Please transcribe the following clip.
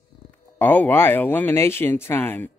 Alright, elimination time.